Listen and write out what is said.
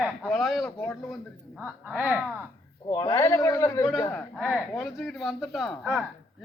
குழாயில கோடல வந்துருச்சு. குழாயில குடல் வந்துருச்சா? குழைச்சிக்கிட்டு வந்துட்டான்.